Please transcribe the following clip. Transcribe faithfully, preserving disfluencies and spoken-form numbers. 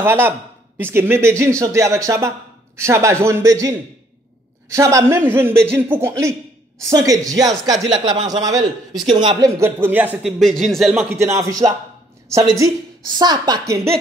Valable, puisque me Bedjine chanté avec Shabba, Shabba joine Bedjine. Shabba même joine Bedjine pour contre lui, sans que Jazz Cadillac la pas ensemble avec elle, puisque me rappelle, grand première, c'était Bedjine seulement qui était dans l'affiche là. Ça veut dire, ça pas kembe.